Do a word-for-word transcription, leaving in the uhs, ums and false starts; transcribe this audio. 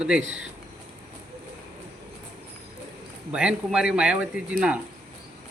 પ્રદેશ બહેન કુમારી માયાવતીજીના.